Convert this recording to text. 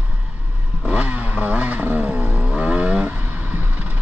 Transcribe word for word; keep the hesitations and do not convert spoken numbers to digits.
(no speech)